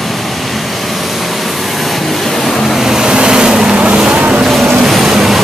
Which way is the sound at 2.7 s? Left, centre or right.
Centre.